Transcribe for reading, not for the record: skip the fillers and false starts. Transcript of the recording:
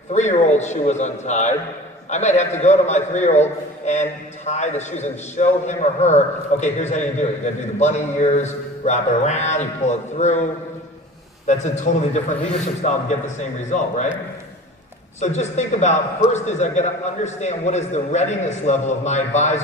3-year-old shoe was untied. I might have to go to my 3-year-old and tie the shoes and show him or her, okay, here's how you do it. You got to do the bunny ears, wrap it around, you pull it through. That's a totally different leadership style to get the same result, right? So just think about, first is I've got to understand what is the readiness level of my advisor.